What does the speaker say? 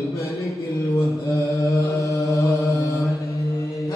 الملك الوهاب.